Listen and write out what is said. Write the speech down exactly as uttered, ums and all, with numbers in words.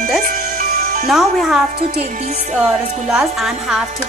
This. Now we have to take these uh, rasgullas and have to